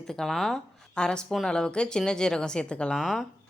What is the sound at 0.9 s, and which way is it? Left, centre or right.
Speech, centre.